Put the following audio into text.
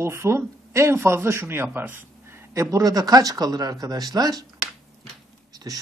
Olsun, en fazla şunu yaparsın. Burada kaç kalır arkadaşlar? İşte.